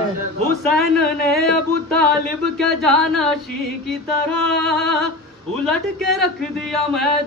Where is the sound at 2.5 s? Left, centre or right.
Centre.